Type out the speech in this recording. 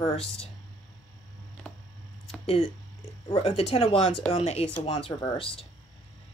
Reversed. Is the Ten of Wands on the Ace of Wands reversed.